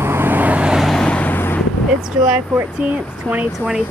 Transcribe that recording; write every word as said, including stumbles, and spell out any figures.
It's July fourteenth, twenty twenty.